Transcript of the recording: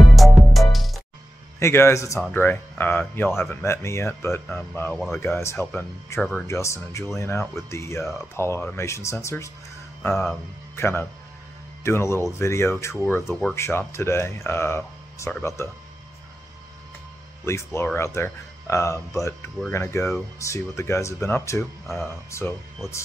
Hey guys, it's Andre. Y'all haven't met me yet, but I'm one of the guys helping Trevor and Justin and Julian out with the Apollo automation sensors. Kind of doing a little video tour of the workshop today. Sorry about the leaf blower out there. But we're going to go see what the guys have been up to. So let's